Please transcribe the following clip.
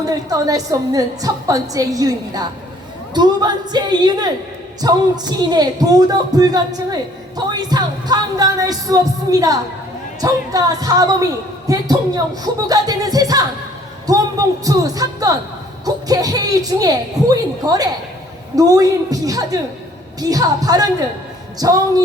을 떠날 수 없는 첫 번째 이유입니다. 두 번째 이유는 정치인의 도덕 불감증을 더 이상 방관할 수 없습니다. 정가 사범이 대통령 후보가 되는 세상, 돈봉투 사건, 국회 회의 중에 코인 거래, 노인 비하 등 비하 발언 등 정의.